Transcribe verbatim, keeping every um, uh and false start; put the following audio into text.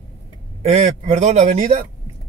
Eh, perdón, avenida.